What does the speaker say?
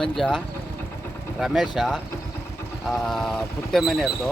Manja, Ramesh, ಪುತ್ತೆ ಮನೆಯವ್ರದ್ದು.